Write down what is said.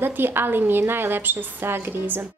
Ali mi je najlepše sa grizom.